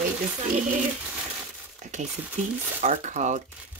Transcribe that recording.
Wait to see. Okay, so these are called